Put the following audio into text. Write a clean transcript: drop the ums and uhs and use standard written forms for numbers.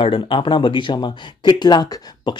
Garden, આપણા બગીચામાં કેટલાક.